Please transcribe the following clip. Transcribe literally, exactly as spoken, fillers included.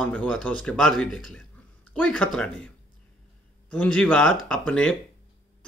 में हुआ था, उसके बाद भी देख लें, कोई खतरा नहीं है। पूंजीवाद अपने।